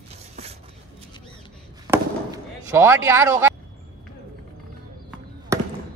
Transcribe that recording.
Shot यार होगा।